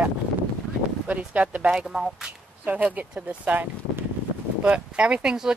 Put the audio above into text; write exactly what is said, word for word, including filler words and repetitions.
But he's got the bag of mulch, so he'll get to this side. But everything's looking.